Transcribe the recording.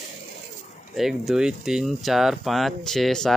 1 2 3 4 5 6 7।